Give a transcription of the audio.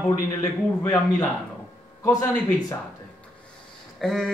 Napoli nelle curve a Milano. Cosa ne pensate?